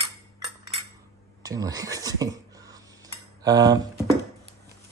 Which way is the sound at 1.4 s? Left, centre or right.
Centre.